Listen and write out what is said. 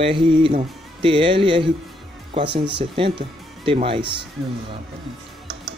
Não, TLR470 T+. Exatamente.